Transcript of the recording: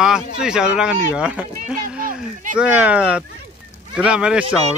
啊，最小的那个女儿，这给她买点小。